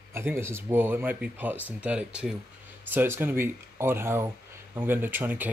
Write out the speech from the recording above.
I think this is wool. It might be part synthetic too. So it's going to be odd how I'm going to truncate